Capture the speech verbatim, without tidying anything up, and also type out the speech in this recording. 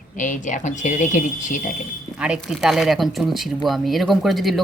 এই যে এখন ছেড়ে রেখে দিচ্ছি এটাকে। আরেকটি তালের এখন চুল ছিঁড়বো আমি। এরকম করে যদি।